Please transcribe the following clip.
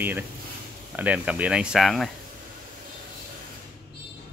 Đây. Đèn cảm biến ánh sáng này.